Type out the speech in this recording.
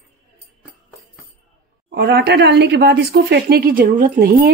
और आटा डालने के बाद इसको फेंटने की जरूरत नहीं है।